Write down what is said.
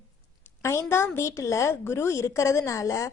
ஐந்தாம் வீட்டில் குரு இருக்கிறதுனால.